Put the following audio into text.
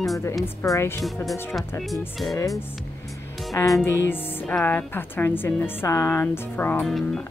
The inspiration for the Strata pieces, and these patterns in the sand from